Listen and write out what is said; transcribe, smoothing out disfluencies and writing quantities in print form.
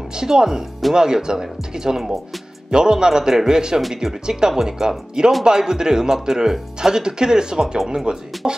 시도한 음악이었잖아요. 특히 저는 뭐 여러 나라들의 리액션 비디오를 찍다 보니까 이런 vibe들의 음악들을 자주 듣게 될 수밖에 없는 거지.